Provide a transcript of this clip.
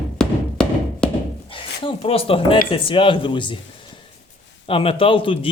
Ну, просто гнеться цвях, друзі. А метал тут.